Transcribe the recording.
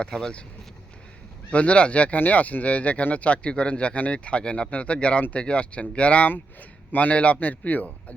কথা বলছি। বন্ধুরা, যেখানে আছেন, যেখানে চাকরি করেন, যেখানেই থাকেন, আপনারা তো গ্রাম থেকে আসছেন। গ্রাম মানে হলো আপনার প্রিয়।